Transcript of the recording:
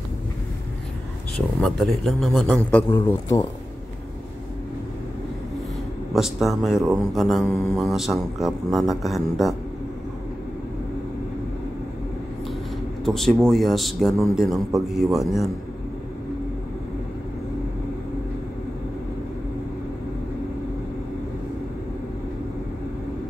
So madali lang naman ang pagluluto. Basta mayroon ka ng mga sangkap na nakahanda. Itong sibuyas, ganun din ang paghiwa niyan.